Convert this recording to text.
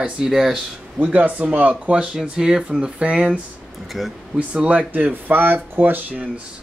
Right, CDash, we got some questions here from the fans. Okay. We selected 5 questions.